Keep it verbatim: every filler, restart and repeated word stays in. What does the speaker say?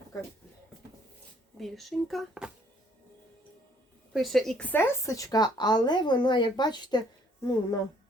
Така більшенька. Пише X S, але вона, як бачите, ну, на.